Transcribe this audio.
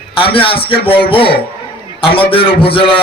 আমি আজকে বলবো আমাদের উপজেলা।